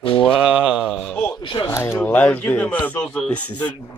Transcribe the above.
Wow. Oh, sure. I like give them those. This is.